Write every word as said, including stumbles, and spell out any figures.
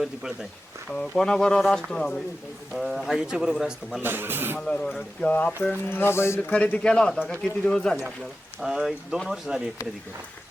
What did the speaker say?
वरती पळत आहे. अं, कोणाबरोबर असतो हा बैल? अं, हा याच्या बरोबर असतो, मल्हार बरोबर. मल्हारवर. आपण हा बैल खरेदी केला होता का? किती दिवस झाले आपल्याला? अं, एक दोन वर्ष झाली खरेदी करून.